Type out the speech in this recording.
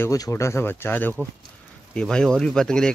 देखो छोटा सा बच्चा है, देखो ये भाई और भी पतंग।